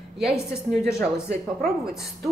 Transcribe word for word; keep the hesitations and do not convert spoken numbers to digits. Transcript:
Я, естественно, не удержалась взять попробовать.